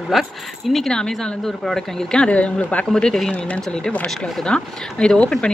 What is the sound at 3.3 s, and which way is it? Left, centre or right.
A woman's voice, left.